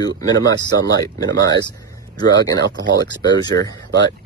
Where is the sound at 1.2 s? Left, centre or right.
Right.